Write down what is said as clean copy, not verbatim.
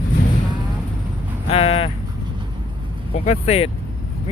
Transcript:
ผมเกษตร